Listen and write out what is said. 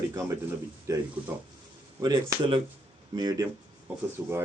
അടിക്കാൻ പറ്റുന്ന ബിറ്റായിരിക്കും കേട്ടോ. ഒരു XL medium ഒക്കെ സുഖമായി.